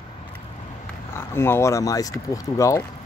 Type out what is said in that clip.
Uma hora a mais que Portugal.